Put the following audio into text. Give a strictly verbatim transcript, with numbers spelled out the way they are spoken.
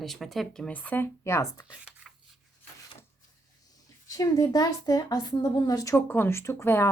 Tepkimesi yazdık. Şimdi derste aslında bunları çok konuştuk veya